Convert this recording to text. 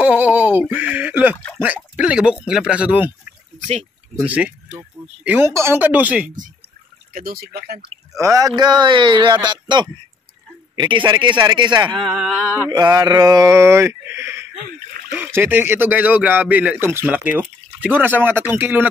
Lah, mga pila ni kabuk? Ilang piraso to, Bong? Si. 11? Ingon ka, anong ka 12? Kadosig bakan. Agay, yata to. Rikisa, rikisa, rikisa. Aroy. So ito guys, oh, grabe. Ito mas malaki oh. Siguro nasa mga 3 kilo na.